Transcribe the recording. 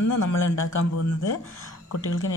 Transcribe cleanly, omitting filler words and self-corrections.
ഇന്ന് നമ്മൾ ഉണ്ടാക്കാൻ പോകുന്നത് കുട്ടികൾക്ക്.